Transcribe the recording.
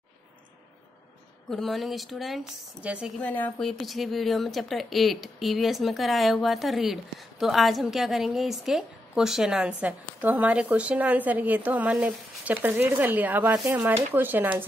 Good morning students, जैसे कि मैंने आपको ये पिछली वीडियो में चैप्टर 8 EVS में कराया हुआ था रीड, तो आज हम क्या करेंगे इसके क्वेश्चन आंसर। तो हमारे क्वेश्चन आंसर ये तो हमने चैप्टर रीड कर लिया, अब आते हैं हमारे क्वेश्चन आंसर।